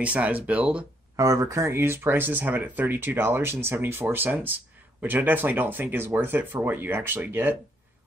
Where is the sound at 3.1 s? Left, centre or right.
Right.